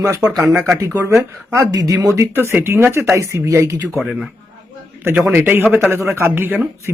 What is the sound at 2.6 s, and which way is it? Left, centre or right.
Speech, right.